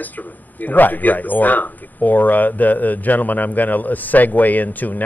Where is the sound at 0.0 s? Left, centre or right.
Left.